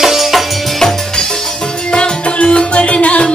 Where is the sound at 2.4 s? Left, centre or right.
Left.